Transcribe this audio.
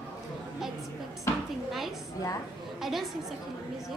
I expect something nice. Yeah. I don't sing secular music.